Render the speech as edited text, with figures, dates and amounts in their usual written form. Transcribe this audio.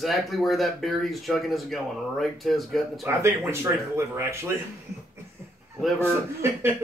Exactly where that beer he's chugging is going, right to his gut. And it's I think it went straight to the liver, actually. Liver.